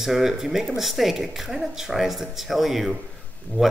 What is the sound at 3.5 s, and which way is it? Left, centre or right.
Speech, left.